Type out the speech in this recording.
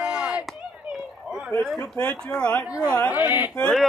Good pitch, good pitch. You're all right, you're all right. Good pitch.